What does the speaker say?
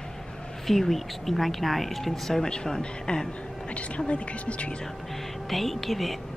Few weeks in Gran Canaria, it's been so much fun. I just can't believe the Christmas trees up. They give it